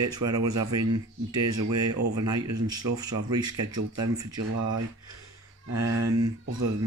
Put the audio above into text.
Where I was having days away, overnighters and stuff, so I've rescheduled them for July. Other than